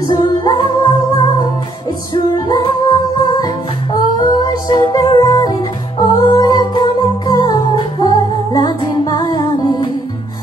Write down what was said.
Ooh la la la, it's true la la la. Oh, I should be running. Oh, you got me coming. Land in Miami.